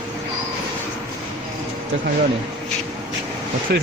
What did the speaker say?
再看这里，我退。